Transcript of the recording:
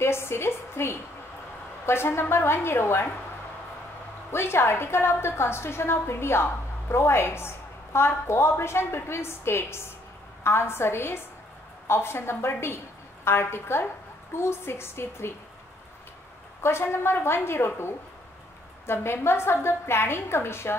Test Series 3. Question number 101. Which article of the Constitution of India provides for cooperation between states? Answer is option number D, Article 263. Question number 102. The members of the Planning Commission.